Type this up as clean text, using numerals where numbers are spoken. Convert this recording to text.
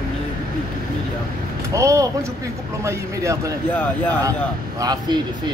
Ku-Pinky media. Oh, konje uPinki ubloma yini media yakho ne? Yeah. Ah, file.